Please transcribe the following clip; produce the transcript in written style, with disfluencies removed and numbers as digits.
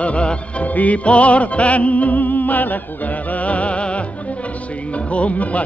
Y por tan mala jugada, sin compasión.